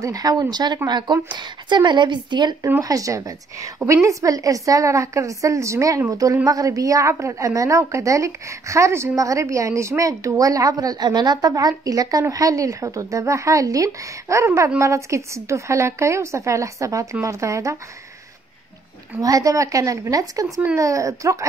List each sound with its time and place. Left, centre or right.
0.0 s a woman's voice: right
2.8 s a woman's voice: right
11.5 s a woman's voice: right
19.2 s a woman's voice: right